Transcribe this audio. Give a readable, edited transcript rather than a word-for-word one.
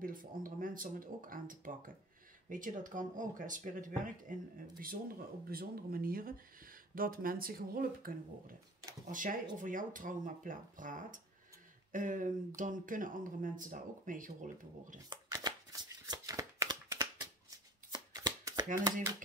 Voor andere mensen om het ook aan te pakken. Weet je, dat kan ook. Hè. Spirit werkt op bijzondere manieren dat mensen geholpen kunnen worden. Als jij over jouw trauma praat, dan kunnen andere mensen daar ook mee geholpen worden. We gaan eens even.